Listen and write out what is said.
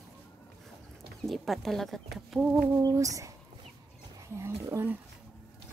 Hindi pa talaga tapos. Ayan doon.